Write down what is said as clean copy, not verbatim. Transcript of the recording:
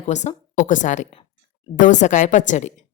కోసం ఒకసారి దోసకాయ పచ్చడి.